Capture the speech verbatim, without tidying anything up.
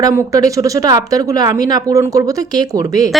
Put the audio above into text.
মুক্তার এই ছোট ছোট আবদারগুলো আমি না পূরণ করবো তো কে করবে?